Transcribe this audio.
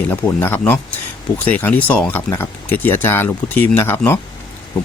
ตุและผลนะครับเนาะปลุกเสกครั้งที่2ครับนะครับเกจิอาจารย์หลวงปู่ทิมนะครับเนาะหลวง